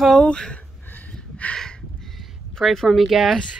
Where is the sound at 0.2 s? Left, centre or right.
Centre.